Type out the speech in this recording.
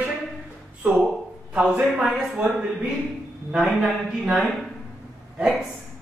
So 1000 minus 1 will be 999x.